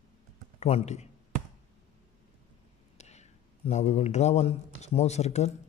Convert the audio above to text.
20. Now we will draw one small circle.